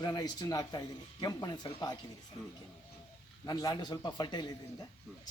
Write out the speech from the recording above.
ಇಷ್ಟನ್ನು ಹಾಕ್ತಾ ಇದ್ದೀನಿ. ಕೆಂಪು ಮಣ್ಣನ್ನು ಸ್ವಲ್ಪ ಹಾಕಿದ್ದೀನಿ ಸರ್ ಅದಕ್ಕೆ. ನನ್ನ ಲ್ಯಾಂಡು ಸ್ವಲ್ಪ ಫರ್ಟೈಲ್ ಇದರಿಂದ.